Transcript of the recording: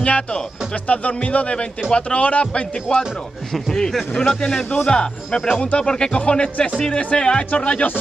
Niñato, tú estás dormido de 24 horas 24. Sí, tú no tienes duda. Me pregunto por qué cojones Cheshire se ha hecho rayos.